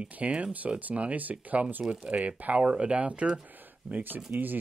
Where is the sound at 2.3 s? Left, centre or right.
Right.